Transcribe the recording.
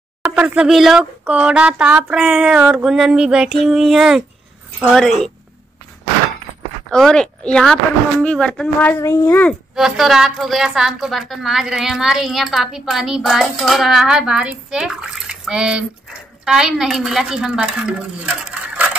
यहाँ पर सभी लोग कोड़ा ताप रहे हैं और गुंजन भी बैठी हुई हैं और यहाँ पर मम्मी बर्तन माज रही हैं। दोस्तों रात हो गया, शाम को बर्तन माज रहे हैं। हमारे यहाँ काफी पानी बारिश हो रहा है, बारिश से टाइम नहीं मिला कि हम बर्तन धो लिए।